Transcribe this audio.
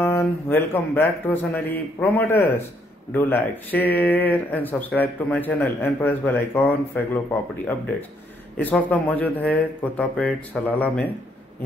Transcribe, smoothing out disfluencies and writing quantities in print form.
Welcome back to Hasan Ali Promoters. Do like, share and subscribe to my channel and press bell icon for regular property updates. इस वक्त हम मौजूद है कोकापेट सलाला में।